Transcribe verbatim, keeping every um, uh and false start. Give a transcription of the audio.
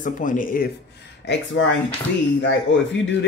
Disappointed if X, Y, and Z, like, or if you do this.